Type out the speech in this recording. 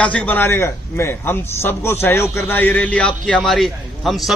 ऐतिहासिक बनाने में हम सबको सहयोग करना। ये रैली आपकी हमारी, हम सब।